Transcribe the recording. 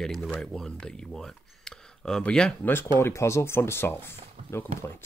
Getting the right one that you want. But yeah, nice quality puzzle, fun to solve. No complaints.